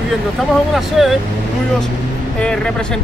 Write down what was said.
Estamos en una sede cuyos representantes.